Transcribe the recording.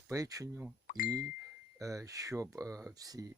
Печеню і щоб всі.